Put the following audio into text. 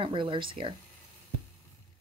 Rulers here.